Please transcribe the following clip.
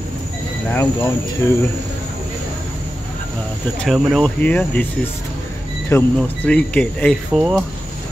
Now I'm going to the terminal here. This is Terminal 3, Gate A4.